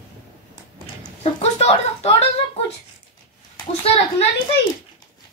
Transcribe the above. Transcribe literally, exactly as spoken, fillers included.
सब कुछ तोड़ दो, तोड़ो सब कुछ, कुछ तो रखना नहीं सही।